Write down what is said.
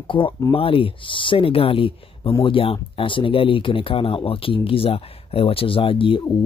Mali, Senegali pamoja Senegali ikionekana wakiingiza wachezaji.